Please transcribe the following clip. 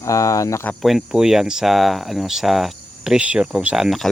Nakapoint po yan sa ano, sa treasure kung saan.